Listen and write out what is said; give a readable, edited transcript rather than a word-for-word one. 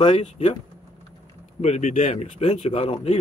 Bays? Yeah. But it'd be damn expensive. I don't need